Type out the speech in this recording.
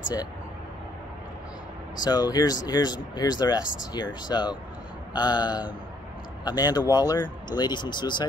That's it. So here's the rest here. So Amanda Waller, the lady from Suicide